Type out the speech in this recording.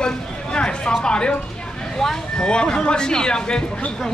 那300了。无啊，赶快四人客。